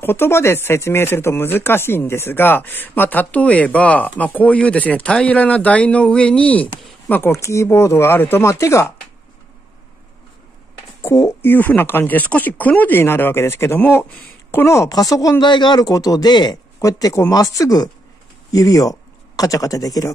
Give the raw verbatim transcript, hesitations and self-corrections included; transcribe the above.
言葉で説明すると難しいんですが、まあ、例えば、まあ、こういうですね、平らな台の上に、まあ、こう、キーボードがあると、まあ、手が、こういう風な感じで少しくの字になるわけですけども、このパソコン台があることで、こうやってこうまっすぐ指をカチャカチャできる。